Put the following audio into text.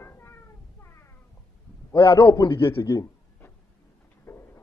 Oh yeah, I don't open the gate again.